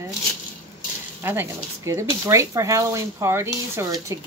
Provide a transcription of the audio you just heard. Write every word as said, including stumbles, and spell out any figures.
I think it looks good. It'd be great for Halloween parties or to